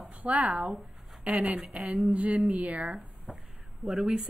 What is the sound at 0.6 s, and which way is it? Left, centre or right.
A woman's voice, centre.